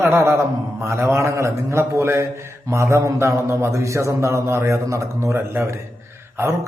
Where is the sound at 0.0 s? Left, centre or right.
Right.